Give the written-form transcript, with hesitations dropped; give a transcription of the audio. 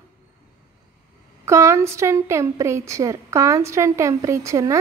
Constant temperature. Constant டெம்பரேச்சர்னால்